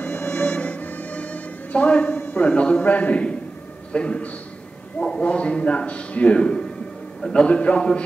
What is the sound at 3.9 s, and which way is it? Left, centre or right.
Speech, left.